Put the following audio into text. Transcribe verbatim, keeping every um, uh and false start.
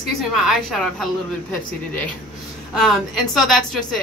Excuse me, my eyeshadow. I've had a little bit of Pepsi today. Um, and so that's just it.